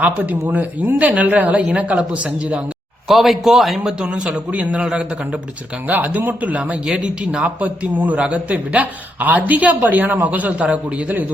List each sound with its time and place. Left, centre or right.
0.0 s a man's voice: right
3.1 s speech: centre
3.8 s speech: centre
5.9 s a man's voice: right
6.8 s a man's voice: centre